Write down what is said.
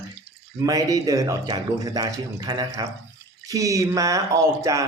ไม่ได้เดินออกจากดวงชะตาชีวิตของท่านนะครับ ขี่ม้าออกจาก